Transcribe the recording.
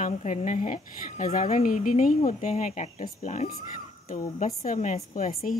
काम करना है, ज़्यादा नीडी नहीं होते हैं कैक्टस प्लांट्स। तो बस मैं इसको ऐसे ही।